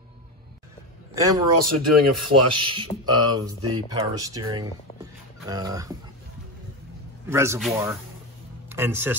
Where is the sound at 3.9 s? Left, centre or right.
Centre.